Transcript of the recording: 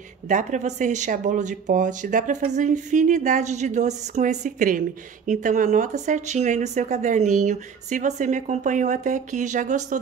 Dá pra você rechear bolo de pote, dá pra fazer infinidade de doces com esse creme. Então anota certinho aí no seu caderninho. Se você me acompanhou até aqui, já gostou.